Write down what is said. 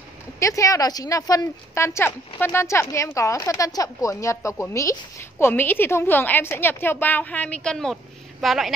Tiếp theo đó chính là phân tan chậm. Phân tan chậm thì em có phân tan chậm của Nhật và của Mỹ. Của Mỹ thì thông thường em sẽ nhập theo bao 20 cân một. Và loại